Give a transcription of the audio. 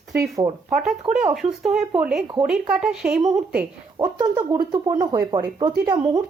34। হঠাৎ করে অসুস্থ হয়ে পড়লে ঘড়ির কাঁটা সেই মুহূর্তে অত্যন্ত গুরুত্বপূর্ণ হয়ে পড়ে। প্রতিটা মুহূর্ত।